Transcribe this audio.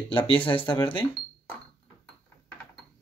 La pieza esta verde.